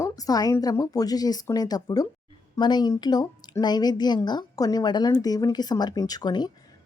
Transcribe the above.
సాయంత్రము పూజ చేసుకునేటప్పుడు మన ఇంట్లో నైవేద్యంగా కొన్ని వడలను దేవునికి సమర్పించుకొని.